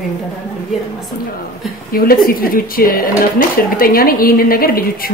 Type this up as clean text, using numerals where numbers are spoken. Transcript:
ይረዳናል ብዬ ነው የማስበው። የሁለት ሴት ልጆች እናት ነሽ። እርግጠኛ ነኝ ይህንን ነገር ልጆች